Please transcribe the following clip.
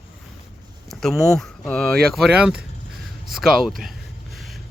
Тому, як варіант, скаути.